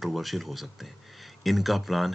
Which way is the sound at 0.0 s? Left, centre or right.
Centre.